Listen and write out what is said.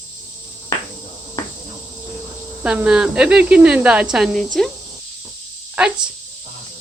Tamam. Öbür gününü de aç anneciğim. Aç.